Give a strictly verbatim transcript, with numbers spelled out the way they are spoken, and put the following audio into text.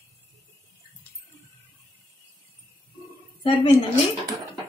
సరిపోయిందండి.